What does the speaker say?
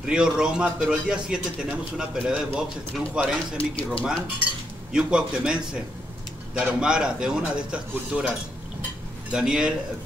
Río Roma, pero el día 7 tenemos una pelea de box entre un juarense, Mickey Román, y un cuauhtemense, Tarahumara, de una de estas culturas, Daniel